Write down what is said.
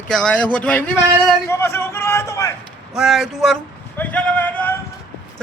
કહેવાય હોતવા એમની માં તો પછી હું કરવા આવ્યો તો ભાઈ? ઓય તું વારું. પૈસા લેવા આવ્યો.